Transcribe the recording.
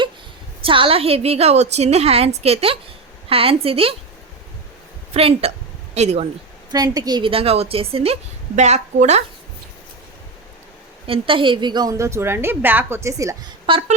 చాలా హెవీగా వచ్చింది హ్యాండ్స్కి అయితే. హ్యాండ్స్ ఇది ఫ్రంట్, ఇదిగోండి ఫ్రంట్కి ఈ విధంగా వచ్చేసింది. బ్యాక్ కూడా ఎంత హెవీగా ఉందో చూడండి. బ్యాక్ వచ్చేసి ఇలా పర్పుల్.